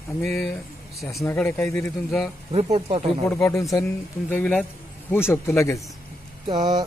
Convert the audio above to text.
आम्ही शासनाकडे काहीतरी तुमचा रिपोर्ट पाठवणार. रिपोर्ट पाठवून सण तुमचा विलाज होऊ शकतो लगेच.